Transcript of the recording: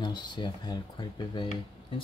You can also see I've had quite a bit of a